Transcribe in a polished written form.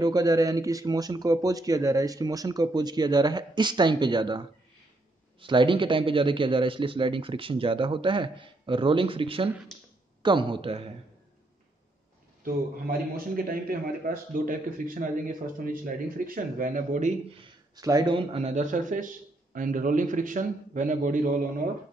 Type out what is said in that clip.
रोका जा रहा है, यानी कि इसके मोशन को अपोज किया जा रहा है, इसके मोशन को अपोज किया जा रहा है इस टाइम पे ज़्यादा, स्लाइडिंग के टाइम पे ज़्यादा किया जा रहा है, इसलिए स्लाइडिंग फ्रिक्शन ज़्यादा होता है और रोलिंग फ्रिक्शन कम होता है। तो हमारी मोशन के टाइम पे हमारे पास दो टाइप के फ्रिक्शन आ जाएंगे। First one is sliding friction when a body slide on another surface, and rolling friction when a body roll on और।